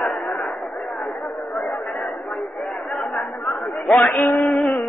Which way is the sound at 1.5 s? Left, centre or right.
Centre.